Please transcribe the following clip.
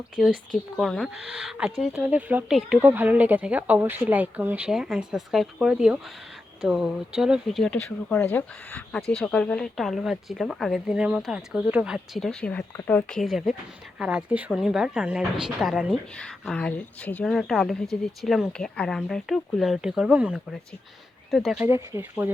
কেউ স্কিপ করো না। আর যদি তোমাদের ব্লগটা একটুকু ভালো লেগে থাকে অবশ্যই like, comment, share and subscribe করে দিও। তো চলো ভিডিওটা শুরু করা যাক। আজকে সকালবেলা একটু আলু ভাজছিলাম, আগের দিনের মতো আজকেও দুটো ভাত ছিল, সেই ভাত কটাও খেয়ে যাবে। আর আজকে শনিবার, রান্নার বেশি তাড়া নেই, আর সেই জন্য একটা আলু ভেজে দিচ্ছিলাম ওকে। আর আমরা একটু গুলা রুটি করবো মনে করেছি। তো দেখা যাক শেষ পর্যন্ত।